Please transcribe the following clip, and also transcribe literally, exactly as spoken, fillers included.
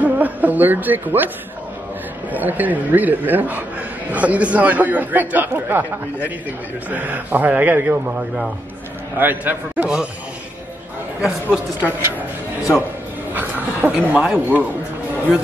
Allergic what? I can't even read it, man. See, this is how I know you're a great doctor. I can't read anything that you're saying. All right, I gotta give him a hug now. All right, time for. You're supposed to start. So, in my world, you're the